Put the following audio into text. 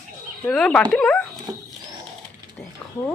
বাটি মা, দেখো।